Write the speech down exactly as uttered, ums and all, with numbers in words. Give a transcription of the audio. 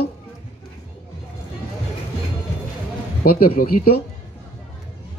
Ponte flojito.